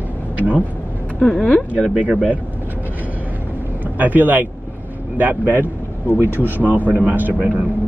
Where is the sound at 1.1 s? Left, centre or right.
Centre.